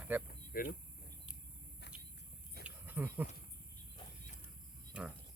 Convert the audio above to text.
เห็น